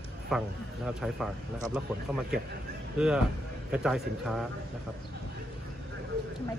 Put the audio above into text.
ฝั่งนะครับชายฝั่งนะครับแล้วขนเข้ามาเก็บเพื่อกระจายสินค้านะครับ ทำไม